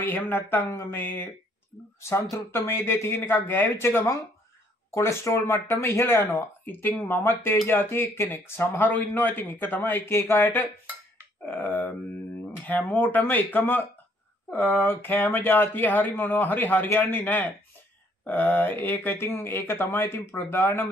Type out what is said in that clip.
එහෙම නැත්නම් මේ සන්තෘප්ත මේදේ තියෙන එකක් ගෑවිච්ච ගමන් කොලෙස්ටරෝල් මට්ටම ඉහළ යනවා. ඉතින් මමත් ඒ ජාතියේ එක්කෙනෙක්. සමහරු ඉන්නවා ඉතින් එක තමයි එක එක අයට හැමෝටම එකම කෑම ජාතිය හරි මොනවා හරි හරියන්නේ නෑ. ඒක ඉතින් ඒක තමයි ඉතින් ප්‍රධානම.